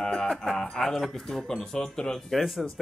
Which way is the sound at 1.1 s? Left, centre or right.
Centre.